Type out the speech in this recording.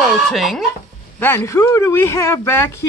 Molting. Then who do we have back here?